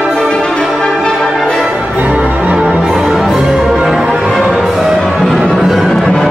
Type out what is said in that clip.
(no speech)